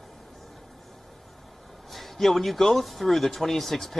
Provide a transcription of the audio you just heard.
Yeah, when you go through the 26